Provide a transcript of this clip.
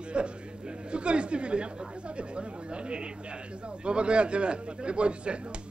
Тук ли сте били? Благодаря тебе. Не бойте се.